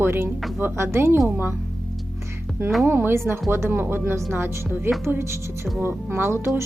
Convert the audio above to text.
Корінь в аденіума, ну, ми знаходимо однозначну відповідь, що цього мало того,